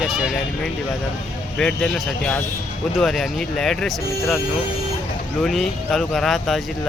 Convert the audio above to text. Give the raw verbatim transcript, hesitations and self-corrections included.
शेळी आणि मेंढी बाजार भेट देण्यासाठी आज बुधवारी आणि इथला ॲड्रेस आहे मित्रांनो, लोणी, तालुका राहता, जिल्हा.